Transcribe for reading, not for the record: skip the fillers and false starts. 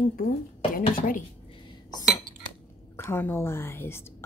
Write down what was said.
Boom, dinner's ready. So, caramelized.